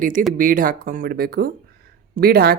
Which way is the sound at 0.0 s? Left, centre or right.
Right.